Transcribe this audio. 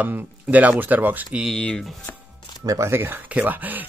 Booster Box. Y me parece que va.